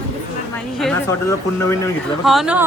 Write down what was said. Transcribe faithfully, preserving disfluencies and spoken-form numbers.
दिसणार नाही. आणि असं वाटतं फोन नवीन नवीन घेतला. हो ना.